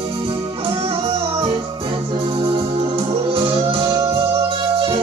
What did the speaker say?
Oh, His presence.